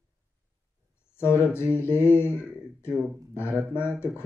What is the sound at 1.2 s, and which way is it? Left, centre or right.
A man's voice, left.